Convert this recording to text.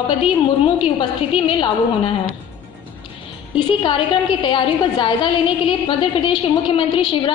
द्रौपदी मुर्मू की उपस्थिति में लागू होना है। इसी कार्यक्रम की तैयारियों का जायजा लेने के लिए मध्य प्रदेश के मुख्यमंत्री शिवराज।